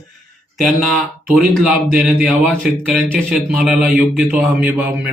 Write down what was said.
त्यांना त्वरित लाभ देण्यात यावा. शेतकऱ्यांच्या शेतमालाला योग्य तो हमीभाव मिळावा.